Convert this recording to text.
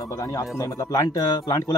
बागानी आपको नहीं, मतलब प्लांट को।